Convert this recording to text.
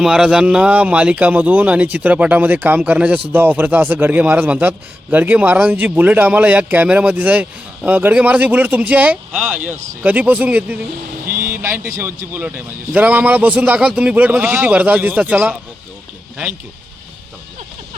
महाराजांना मालिकामधून आणि चित्रपटामध्ये काम करण्याच्या सुद्धा ऑफर येतात असं गडगे महाराज म्हणतात. गडगे महाराजांची बुलेट आम्हाला या कॅमेऱ्यामध्ये दिसत आहे. गडगे महाराज, ही बुलेट तुमची आहे? हा, येस. कधीपासून घेतली तुम्ही? ही 97ची बुलेट आहे माझी. जरा आम्हाला बसून दाखवाल तुम्ही बुलेटमध्ये किती भरदास दिसतात. चला. Okay, thank you.